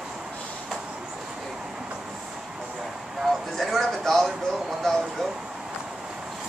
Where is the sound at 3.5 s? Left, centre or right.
Centre.